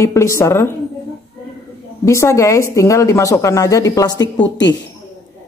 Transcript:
Pleaser bisa guys, tinggal dimasukkan aja di plastik putih.